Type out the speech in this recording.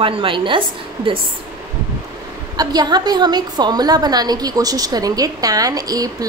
1 minus this. अब यहाँ पे हम एक फॉर्मूला बनाने की कोशिश करेंगे tan A